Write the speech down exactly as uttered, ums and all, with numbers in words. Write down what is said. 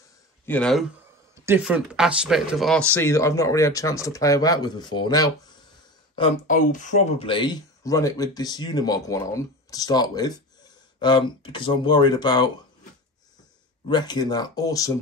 You know, different aspect of R C that I've not really had a chance to play about with before. Now, um, I will probably run it with this Unimog one on to start with, um, because I'm worried about wrecking that awesome